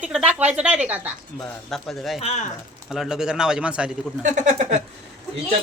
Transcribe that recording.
तिकडे दाखवायचं डायरेक्ट आता. बर, दाखवायचं काय? हा. बर. मला वाटलं बेगर नावाची माणसं आली ती कुठनं.